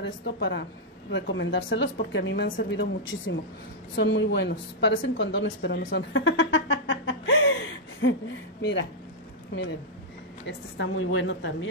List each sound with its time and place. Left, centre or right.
0.0 s a woman's voice: left
10.4 s speech: left